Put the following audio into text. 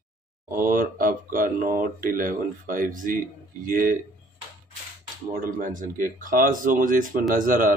और आपका note 11 5G, ये मॉडल मेंशन किए। खास जो मुझे इसमें नज़र आ